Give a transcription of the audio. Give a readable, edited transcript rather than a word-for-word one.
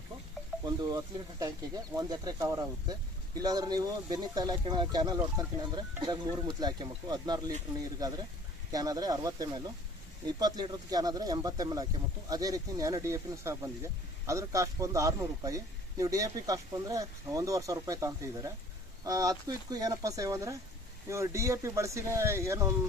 ಒಂದು 10 ಲೀಟರ್ ಟ್ಯಾಂಕಿಗೆ 1 ಎಕರೆ ಕವರ್ ಆಗುತ್ತೆ. ಇಲ್ಲಾಂದ್ರೆ ನೀವು ಬೆನ್ನಿ ತಲೆ ಕ್ಯಾನಲ್ ಹೊಡ್ಕೊಂತೀನಿ ಅಂದರೆ ಇದ್ರಾಗ ಮೂರು ಮುತ್ಲೆ ಹಾಕ್ಯಬೇಕು. 16 ಲೀಟ್ರ್ ನೀರಿಗಾದರೆ ಕ್ಯಾನ್ ಆದರೆ 60 ml, 20 ಲೀಟ್ರದ್ದು can ಆದರೆ 80 ml ಹಾಕ್ಯಬೇಕು. ಅದೇ ರೀತಿ ನ್ಯಾನೋ DAPನೂ ಸಹ ಬಂದಿದೆ. ಅದ್ರ ಕಾಸ್ಟ್ ಬಂದು 600 ರೂಪಾಯಿ. ನೀವು DAP cost ಬಂದರೆ 1,500 ರೂಪಾಯಿ ತಗೊಂತಿದ್ದಾರೆ. ಅದಕ್ಕೂ ಇದಕ್ಕೂ ಏನಪ್ಪ ಸೇವ್ ಅಂದರೆ, ನೀವು DAP ಬಳಸಿದ್ರೆ ಏನು.